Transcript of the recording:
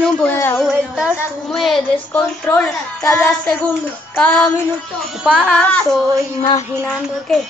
No da vueltas, tú me descontrolas. Cada segundo, cada minuto paso imaginando que.